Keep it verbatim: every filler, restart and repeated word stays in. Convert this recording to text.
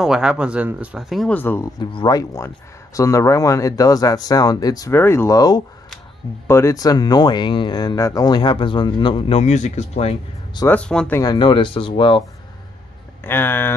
What happens in, I think it was the right one. So in the right one, it does that sound. It's very low, but it's annoying, and that only happens when no, no music is playing. So that's one thing I noticed as well. And